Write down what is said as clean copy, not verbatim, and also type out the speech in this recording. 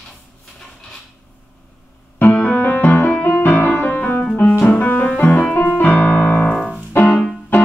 (no speech)